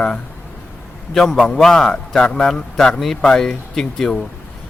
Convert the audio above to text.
ย่อมหวังว่าจากนี้ไปจิงจิ่ว